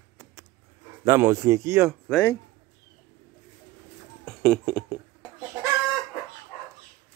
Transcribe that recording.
Dá a mãozinha aqui, ó. Vem.